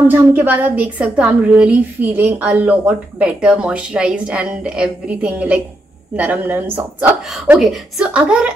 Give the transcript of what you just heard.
झाम के बाद आप देख सकते हो I am really feeling a lot better, moisturized and everything, like नरम नरम, soft soft. Okay, सो अगर